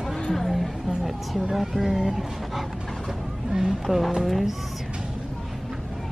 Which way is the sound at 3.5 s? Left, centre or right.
Centre.